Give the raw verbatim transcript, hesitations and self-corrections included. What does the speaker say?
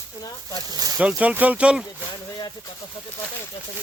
না কাটুন। চল চল চল চল। জয়েন হয়ে আছে পাতার সাথে পাতা, এটার সাথে।